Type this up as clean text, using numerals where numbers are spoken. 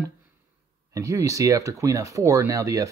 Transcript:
And here you see after queen f4, now the f.